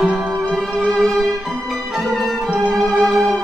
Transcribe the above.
(no speech)